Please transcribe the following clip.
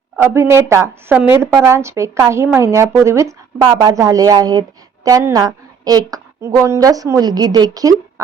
अभिनेता समीर परांजपे काही महिन्यांपूर्वीच बाबा झाले आहेत. त्यांना एक गोंडस मुलगी देखील.